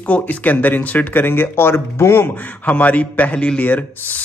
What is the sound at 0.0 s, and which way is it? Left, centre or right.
Speech, left.